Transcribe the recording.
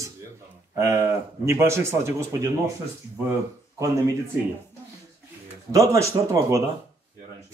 Небольших, слава тебе Господи, новшеств в конной медицине. До 24 года.